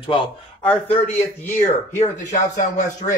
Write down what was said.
12th, our 30th year here at the Shops on West Ridge.